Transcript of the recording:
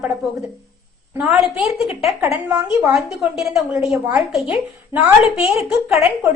போகுது. 4 பேர்த்துக்கிட்ட கடன் வாங்கி வாழ்ந்து கொண்டிருந்த உங்களுடைய வாழ்க்கையில் 4 பேருக்கு கடன்.